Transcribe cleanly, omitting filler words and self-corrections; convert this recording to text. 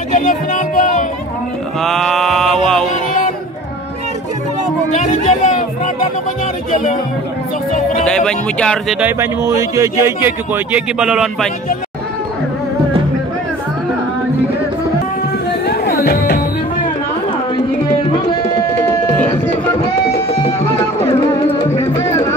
Jël na final ba. Ah waaw. Ñaari jël Franc daan na ko ñaari jël. Sokh Sokh Franc. Day bañ mu jaar si, day bañ mu jéggi ko, jéggi ba la loon bañ.